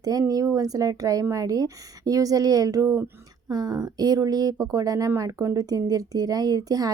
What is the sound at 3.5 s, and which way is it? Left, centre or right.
Speech, right.